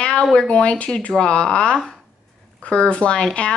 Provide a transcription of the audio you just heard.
Now we're going to draw curved line out.